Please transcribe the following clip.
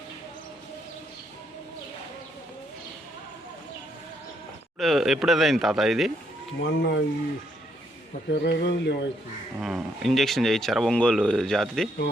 ఎప్పుడు అదైంది తాత ఇది? మొన్న ఈ ఒక 20 రోజులు ఏమవుతుంది. ఇంజక్షన్ చేయించారా ఒంగోలు జాతిది?